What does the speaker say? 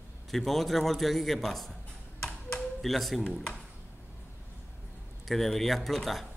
Si pongo 3 voltios aquí, ¿qué pasa? Y la simulo. Que debería explotar.